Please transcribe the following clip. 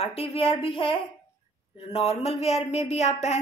Party wear भी है, normal wear में भी आप पहन।